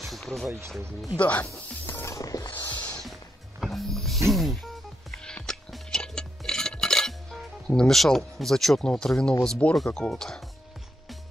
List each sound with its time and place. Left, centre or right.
0.0 s a sound: centre
0.5 s speech: right
1.1 s speech: left
1.4 s speech: left
2.0 s music: left
2.5 s music: left
3.6 s music: centre
5.2 s music: centre
9.8 s speech: centre